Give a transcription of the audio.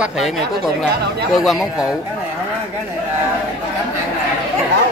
Phát hiện này cuối cùng là đưa qua món phụ. Cái này không có, cái này là.